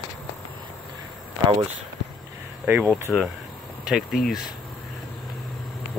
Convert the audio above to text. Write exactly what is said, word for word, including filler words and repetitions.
I was able to take these.